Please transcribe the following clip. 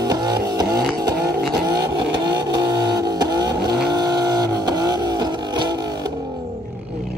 (no speech)